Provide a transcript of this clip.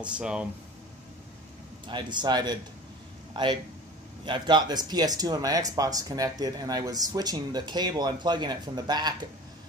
So I decided I've got this PS2 and my Xbox connected, and I was switching the cable and plugging it from the back.